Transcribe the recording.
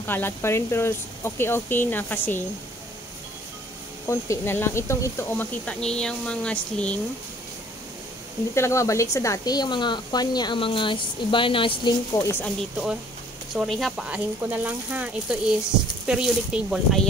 Kalat pa rin pero okay-okay na kasi konti na lang. Itong ito, oh, makita niyo yung mga sling. Hindi talaga mabalik sa dati. Yung mga kwan niya, ang mga iba na sling ko is andito. Oh. Sorry ha, paahin ko na lang ha. Ito is periodic table. Ayan.